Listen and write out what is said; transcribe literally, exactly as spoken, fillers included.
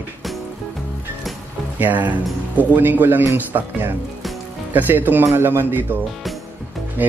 Yan. Kukunin ko lang yung stock niyan. Kasi itong mga laman dito,